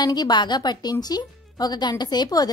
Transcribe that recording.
దానికి బాగా పట్టించి ఒక గంట సేపు.